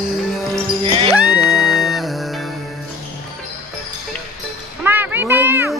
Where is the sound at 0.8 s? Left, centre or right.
Centre.